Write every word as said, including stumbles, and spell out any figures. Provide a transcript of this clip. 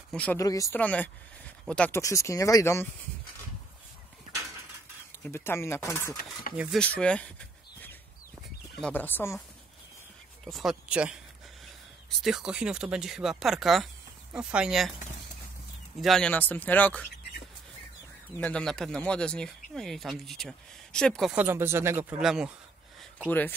Muszę od drugiej strony, bo tak to wszystkie nie wejdą. Żeby tam mi na końcu nie wyszły. Dobra, są. To wchodźcie. Z tych kochinów to będzie chyba parka. No fajnie. Idealnie następny rok. Będą na pewno młode z nich. No i tam widzicie. Szybko wchodzą bez żadnego problemu. Kury.